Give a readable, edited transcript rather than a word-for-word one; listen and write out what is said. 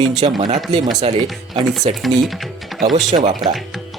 मनातले मसाले आणि चटणी अवश्य वापरा.